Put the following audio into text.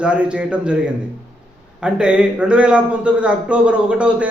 జారీ చేయటం జరిగింది. అంటే 2019 అక్టోబర్ 1వ.